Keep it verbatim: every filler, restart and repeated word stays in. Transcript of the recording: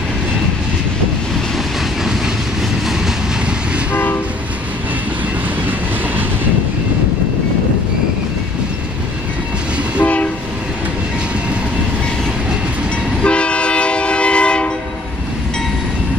(no speech)